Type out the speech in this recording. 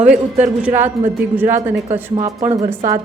હવે ઉત્તર ગુજરાત, મધ્ય ગુજરાત અને કચ્છમાં પણ વરસાદ.